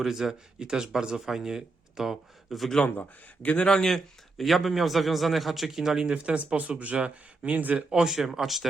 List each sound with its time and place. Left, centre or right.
0.0 s speech: centre
0.6 s speech: centre
3.4 s speech: left
3.8 s a man's voice: centre
5.8 s speech: centre
6.6 s speech: right
7.9 s a man's voice: centre